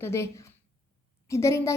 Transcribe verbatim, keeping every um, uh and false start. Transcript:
ಇದರಿಂದ.